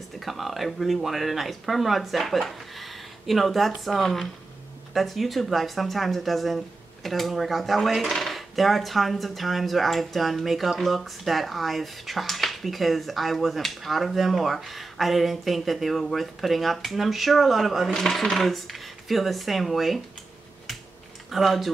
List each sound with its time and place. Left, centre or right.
0.2 s speech: centre
21.3 s speech: centre